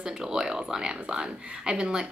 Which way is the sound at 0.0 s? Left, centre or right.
Centre.